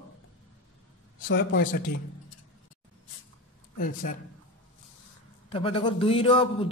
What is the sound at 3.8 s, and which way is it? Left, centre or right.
Speech, left.